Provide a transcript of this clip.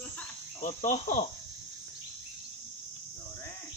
Foto.